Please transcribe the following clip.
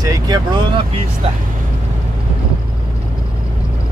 Esse aí quebrou na pista.